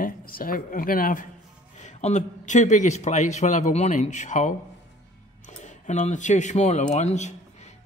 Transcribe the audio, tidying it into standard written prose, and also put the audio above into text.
So I'm going to have, on the two biggest plates, we'll have a 1-inch hole, and on the two smaller ones,